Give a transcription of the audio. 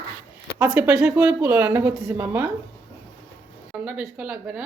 আজকে প্রেশার কুকারে পোলাও রান্না করতেছি মামা। রান্না বেশি করে লাগবে না।